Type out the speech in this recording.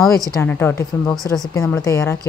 വെച്ചിട്ടാണ് കേട്ടോ tiffin box recipe നമ്മൾ തയ്യാറാക്കി.